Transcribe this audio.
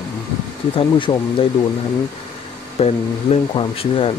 ที่ท่านผู้ชมได้ดูนั้น เป็นเรื่องความเชื่อ